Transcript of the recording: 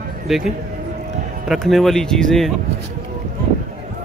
देखें, रखने वाली चीज़ें हैं।